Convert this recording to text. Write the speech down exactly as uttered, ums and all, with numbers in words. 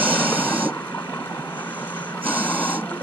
(no speech)